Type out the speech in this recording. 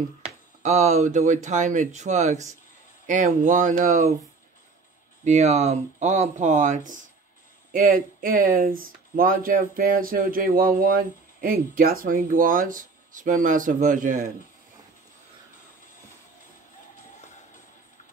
Of the retirement trucks and one of the arm parts. It is Model Fan 0311 and Gas Garage Spin Master version.